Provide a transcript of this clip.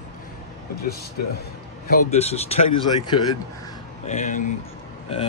I just held this as tight as I could, and